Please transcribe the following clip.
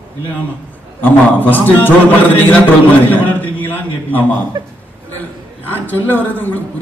இல்ல, ஆமா. ஆமா, ஃபர்ஸ்ட் ட்ரோல் பண்றது நீங்க தான் ட்ரோல் பண்ணுவீங்க. படம் எடுத்திருக்கீங்களான்னு கேட்பீங்க. ஆமா. நான் சொல்ல வர்றது உங்களுக்கு.